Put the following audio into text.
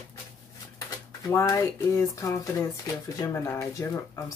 Why is confidence here for Gemini?